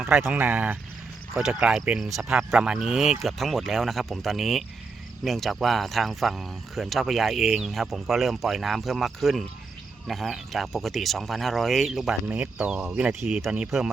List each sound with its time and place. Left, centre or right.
0.0 s speech: right
1.3 s speech: centre
12.3 s speech: centre
13.7 s speech: centre